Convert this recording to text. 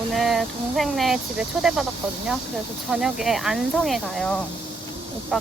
오늘 동생네 집에 초대받았거든요. 그래서 저녁에 안성에 가요. 오빠.